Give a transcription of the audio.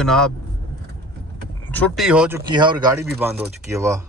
जनाब छुट्टी हो चुकी है और गाड़ी भी बंद हो चुकी है। वाह।